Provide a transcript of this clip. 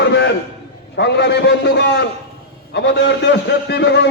করবেন। সংগ্রামী বন্ধুগণ, আমাদের দেশ নেত্রী বেগম।